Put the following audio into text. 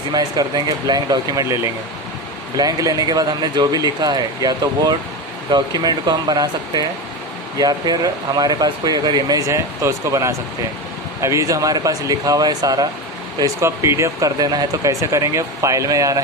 Maximise कर देंगे, blank document ले लेंगे। ब्लैंक लेने के बाद हमने जो भी लिखा है या तो वो डॉक्यूमेंट को हम बना सकते हैं या फिर हमारे पास कोई अगर इमेज है तो उसको बना सकते हैं। अब ये जो हमारे पास लिखा हुआ है सारा, तो इसको अब PDF कर देना है। तो कैसे करेंगे, फाइल में जाना।